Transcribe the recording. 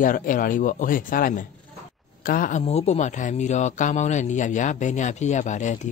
ကတော့ error လေးပေါ့။ Okay စားလိုက်မယ်။ကားအမိုးပေါ်မှာထိုင်ပြီးတော့ကားမောင်းတဲ့နည်းရဗျာဘယ်ညာဖြစ်ရပါတယ်ဒီ။